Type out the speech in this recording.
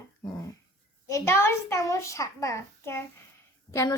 এটা হচ্ছে তেমন সাদা। কেন?